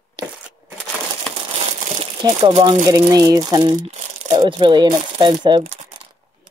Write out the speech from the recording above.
Can't go wrong getting these, and it was really inexpensive.